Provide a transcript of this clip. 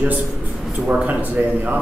Just to work on it today in the office.